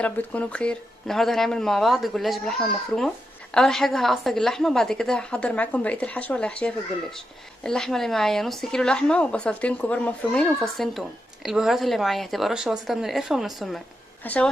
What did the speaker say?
يا رب تكونوا بخير. النهارده هنعمل مع بعض جلاش باللحمه المفرومه. أول حاجة هعصج اللحمة، بعد كده هحضر معاكم بقية الحشوه اللي هحشيها في الجلاش. اللحمة اللي معايا نص كيلو لحمه وبصلتين كبار مفرومين وفصين توم. البهارات اللي معايا هتبقى رشه بسيطة من القرفه ومن السماق. هشوح.